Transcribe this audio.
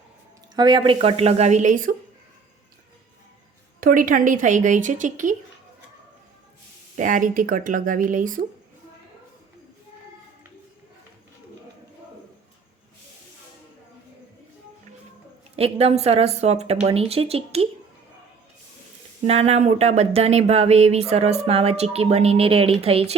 હવે આપણે કટ લગાવી લઈશું. થોડી ઠંડી થઈ ગઈ છે ચીક્કી, તે આ રીતે કટ લગાવી લઈશું. એકદમ સરસ સોફ્ટ બની છે ચીક્કી. નાના મોટા બધાને ભાવે એવી સરસ માવા ચીક્કી બનીને રેડી થઈ છે.